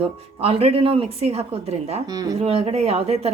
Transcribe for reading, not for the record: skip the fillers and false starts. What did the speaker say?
Already ನಾವು ಮಿಕ್ಸಿಗೆ ಹಾಕೋದ್ರಿಂದ ಇದ್ರೊಳಗಡೆ ಯಾವುದೇ ಥರ.